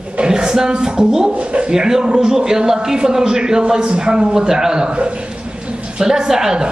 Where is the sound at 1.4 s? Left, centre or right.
Right.